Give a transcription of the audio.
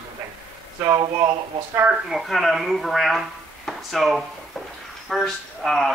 And things. So we'll start and we'll kind of move around. So first,